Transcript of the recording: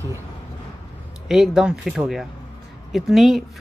एकदम फिट हो गया। इतनी।